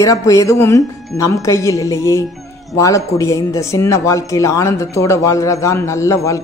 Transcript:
இறப்பு எதுவும் நம் கையில் இல்லையே. வாழக்கூடிய இந்த சின்ன வாழ்க்கையில் ஆனந்தத்தோட வாழ்றதான் நல்ல வாழ்க்கை.